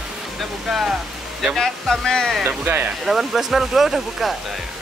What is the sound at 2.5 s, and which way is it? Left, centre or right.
Speech, right.